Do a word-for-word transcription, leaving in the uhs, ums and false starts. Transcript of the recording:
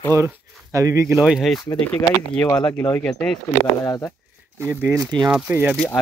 और अभी भी गिलोय है इसमें। देखिए गाइस, ये वाला गिलोय कहते हैं, इसको निकाला जाता है। तो ये बेल थी यहाँ पे, ये अभी।